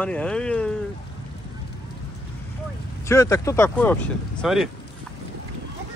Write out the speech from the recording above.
Че это? Кто такой вообще? Смотри.